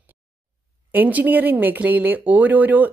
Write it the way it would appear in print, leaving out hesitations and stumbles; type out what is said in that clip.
engineering മേഖലയിലെ ഓരോരോ